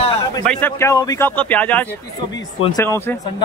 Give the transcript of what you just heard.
भाई साहब क्या भाव बिका आपका प्याज आज? 3320। कौन से गांव से?